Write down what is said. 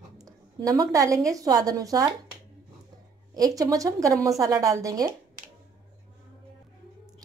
नमक डालेंगे स्वाद अनुसार। 1 चम्मच हम गरम मसाला डाल देंगे।